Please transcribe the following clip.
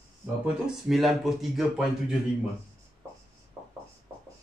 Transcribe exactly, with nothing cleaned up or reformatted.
Berapa tu? sembilan puluh tiga perpuluhan tujuh lima.